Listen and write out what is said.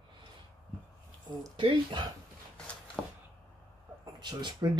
Okay. So spread.